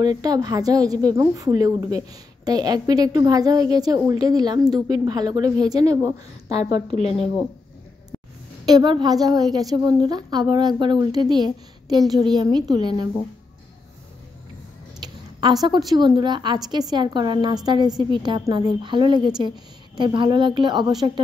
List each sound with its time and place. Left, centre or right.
0.0 s a woman's voice: centre
6.9 s speech: left
8.6 s a woman's voice: centre
15.0 s a sound: centre
15.9 s a woman's voice: centre